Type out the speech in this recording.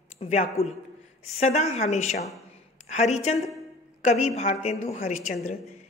व्याकुल, सदा हमेशा, हरिचंद कवि भारतेंदु हरिश्चंद्र।